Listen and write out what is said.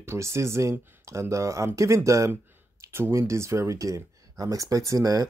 Preseason, and I'm giving them to win this very game. I'm expecting